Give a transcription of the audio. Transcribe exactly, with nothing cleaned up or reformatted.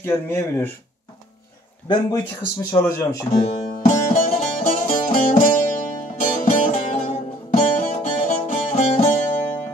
Gelmeyebilir. Ben bu iki kısmı çalacağım şimdi.